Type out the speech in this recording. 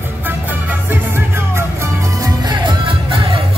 Sí, señor.